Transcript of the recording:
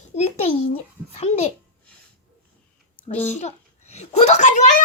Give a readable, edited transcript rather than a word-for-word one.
1대 2, 3대. 아, 싫어. 구독과 좋아요!